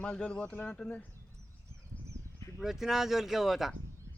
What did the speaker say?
మళ్ళీ జోలి పోతలేనట్టుంది. ఇప్పుడు వచ్చినా జోలికే పోతా.